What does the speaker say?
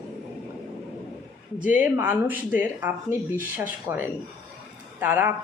যে মানুষদের আপনি বিশ্বাস করেন তারা।